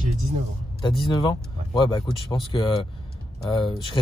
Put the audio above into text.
J'ai 19 ans. T'as 19 ans? Ouais. Ouais, bah écoute, je pense que je serais